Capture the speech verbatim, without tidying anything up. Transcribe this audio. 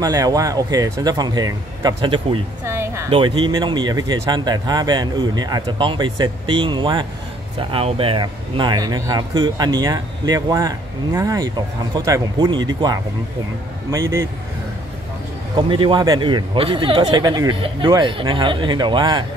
มาแล้วว่าโอเค ฉันจะฟังเพลงกับฉันจะคุย ใช่ค่ะ โดยที่ไม่ต้องมีแอปพลิเคชัน แต่ถ้าแบรนด์อื่นเนี่ยอาจจะต้องไป setting ว่าจะเอาแบบไหนนะครับ คืออันเนี้ยเรียกว่าง่ายต่อความเข้าใจผมพูดอย่างนี้ดีกว่าผมผมไม่ได้ ก็ไม่ได้ว่าแบรนด์อื่น เพราะจริงๆก็ใช้แบรนด์อื่นด้วยนะครับเพียงแต่ว่า